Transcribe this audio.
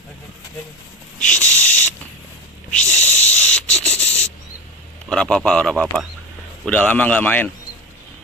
Ora apa-apa, ora apa-apa. Udah lama nggak main.